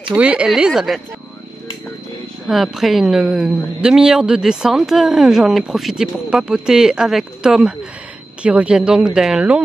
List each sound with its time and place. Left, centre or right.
0.1 s speech: centre
0.6 s speech: centre
2.4 s a woman's voice: centre